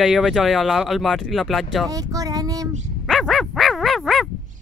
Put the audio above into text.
Jo veig al mar i la platja. Cora, anem.